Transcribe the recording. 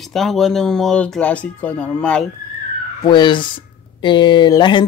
Estaba jugando en un modo clásico normal, pues la gente.